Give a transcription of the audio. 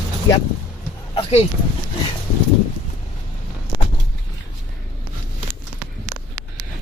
Yep. Okay.